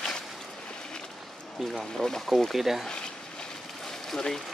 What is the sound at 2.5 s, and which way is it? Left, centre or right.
Speech, centre.